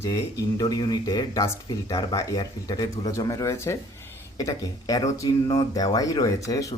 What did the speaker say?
যে ইনডোর ইউনিটের dust filter বা এয়ার ফিল্টারে ধুলো জমে রয়েছে, এটাকে অ্যারো চিহ্ন দেওয়াই রয়েছে।